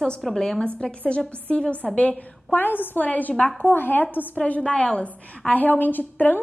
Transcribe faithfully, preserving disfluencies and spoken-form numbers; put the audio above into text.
Seus problemas, para que seja possível saber quais os florais de Bach corretos para ajudar elas a realmente transformar.